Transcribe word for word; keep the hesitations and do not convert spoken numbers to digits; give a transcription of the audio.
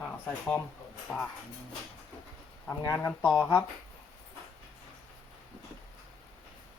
ใส่คอมไป ทำงานกันต่อครับ